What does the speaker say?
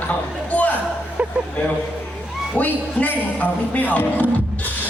กลัว เร็ว อุ้ยแน่นเอาไม่ออก